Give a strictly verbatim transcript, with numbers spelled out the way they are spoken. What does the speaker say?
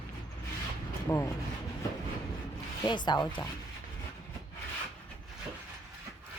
โบ เทเสาจ้ะ